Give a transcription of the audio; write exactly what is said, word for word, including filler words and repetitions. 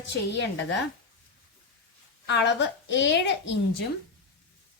ചെയ്യേണ്ടത് അളവ് ഏഴ് ഇഞ്ചും.